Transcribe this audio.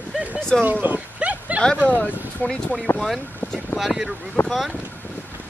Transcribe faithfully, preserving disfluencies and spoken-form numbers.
So I have a twenty twenty-one Jeep Gladiator Rubicon.